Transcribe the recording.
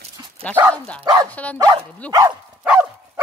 Lasciala andare, lasciala andare, Blu.